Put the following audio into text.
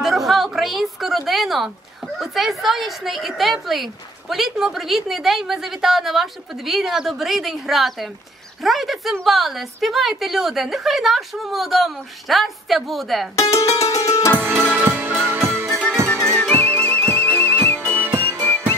Дорога українська родино, у цей сонячний і теплий, політмо привітний день ми завітали на ваше подвір'я на добрий день грати. Грайте цимбали, співайте, люди, нехай нашому молодому щастя буде!